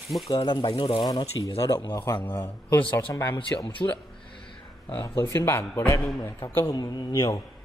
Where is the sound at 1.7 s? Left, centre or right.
Left.